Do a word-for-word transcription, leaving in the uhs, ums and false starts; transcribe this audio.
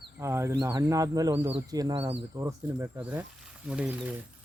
ಇದನ್ನು ಹಣ್ಣಾದಮೇಲೆ ಒಂದು ರುಚಿಯನ್ನು ನಮಗೆ ತೋರಿಸ್ತೀನಿ ಬೇಕಾದರೆ. ನೋಡಿ ಇಲ್ಲಿ.